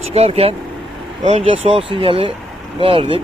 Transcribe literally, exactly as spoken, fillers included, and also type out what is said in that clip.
Çıkarken önce sol sinyali verdik.